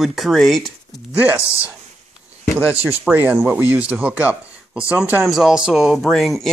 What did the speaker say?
Would create this. So that's your spray end, what we use to hook up. We'll sometimes also bring